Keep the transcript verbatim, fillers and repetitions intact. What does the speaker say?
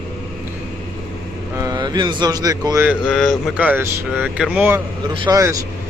Е, Він завжди, коли е, вмикаєш е, кермо, рушаєш,